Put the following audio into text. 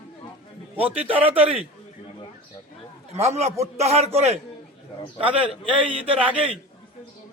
অতি তাড়াতাড়ি মামলা প্রত্যাহার করে তাদের এই ঈদের আগেই।